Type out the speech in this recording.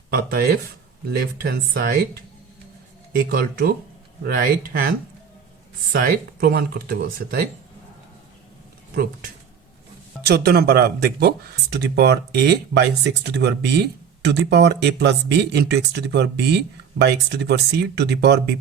অতএব left hand side equal to right hand side প্রমাণ করতে বলছে, তাই proved. 14 নম্বর দেখব, x to the power a by x to the power b to the power a plus b into x to the power b by x to the power c to the power b।